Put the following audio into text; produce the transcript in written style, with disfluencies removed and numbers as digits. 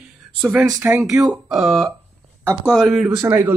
So friends, thank you. आपको अगर video पसंद आई तो।